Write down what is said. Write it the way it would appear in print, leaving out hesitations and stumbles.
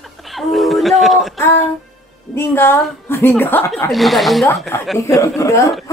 우노 아 링가 링가 링가 링가 링가 링가.